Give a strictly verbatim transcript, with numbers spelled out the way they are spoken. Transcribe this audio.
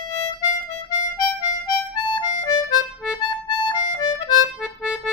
(no speech)